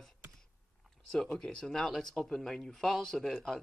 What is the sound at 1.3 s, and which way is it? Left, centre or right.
Speech, centre.